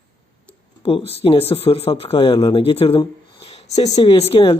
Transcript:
Bu yine 0 fabrika ayarlarına getirdim. Ses seviyesi genelde